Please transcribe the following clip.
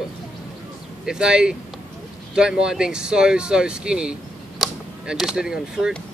If they don't mind being so, so skinny and just living on fruit.